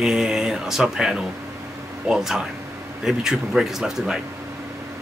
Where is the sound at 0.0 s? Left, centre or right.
Centre.